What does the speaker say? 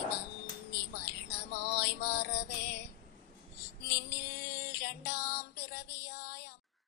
മങ്ങി മരണമായി മാറവേ നിന്നിൽ രണ്ടാം പിറവിയായ.